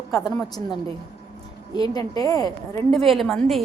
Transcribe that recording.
కథనం వచ్చిందండి. ఏంటంటే 2000 మంది.